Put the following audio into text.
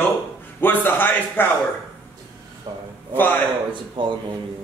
No. What's the highest power? 5. 5. Oh, it's a polynomial.